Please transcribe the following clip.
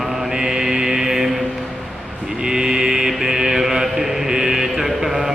Dīpe raṭṭhe ca